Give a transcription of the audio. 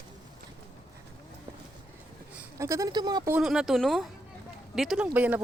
Ang ganda nito mga puno na to, no? Dito lang ba yan?